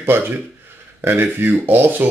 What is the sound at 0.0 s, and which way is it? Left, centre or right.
Speech, right.